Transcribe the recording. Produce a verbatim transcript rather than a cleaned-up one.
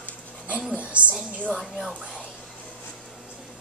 And then we'll send you on your way.